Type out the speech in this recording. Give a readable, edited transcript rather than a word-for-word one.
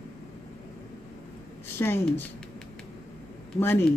Exchange. Money.